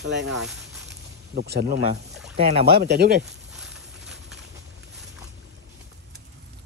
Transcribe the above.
Cái len rồi. Đục xịn luôn mà. Cái hang nào mới mình cho trước đi.